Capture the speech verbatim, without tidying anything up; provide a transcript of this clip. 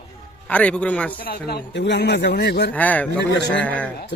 আরে এই পুকুরে মাছ। এগুলো আমার মাছ এখন একবার। হ্যাঁ, তখন হ্যাঁ হ্যাঁ।